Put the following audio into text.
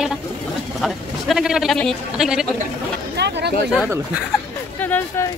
तो दोस्तों।